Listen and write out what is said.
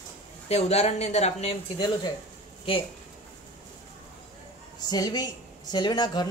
તે ઉદાહરણની અંદર આપણે એમ કીધેલું છે કે સેલ્વીના ઘર.